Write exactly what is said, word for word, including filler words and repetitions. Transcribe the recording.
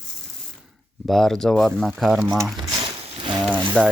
Bardzo ładna karma. E, daje.